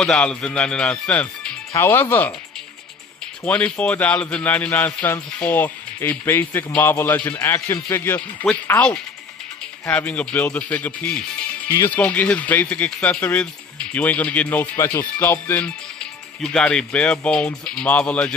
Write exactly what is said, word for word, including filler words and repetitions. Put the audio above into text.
dollars and ninety-nine cents. However, twenty-four dollars and ninety-nine cents for a basic Marvel Legend action figure without having a build-a-figure piece. You're just gonna get his basic accessories. You ain't gonna get no special sculpting. You got a bare bones Marvel Legend.